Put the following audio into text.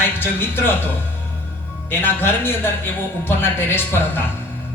એક જે મિત્ર હતો, તેના ઘરની અંદર એવો ઉપરના ટેરેસ પર હતા.